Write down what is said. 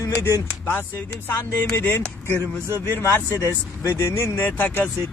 Bilmedin, ben sevdim sen değmedin. Kırmızı bir Mercedes bedeninle takas.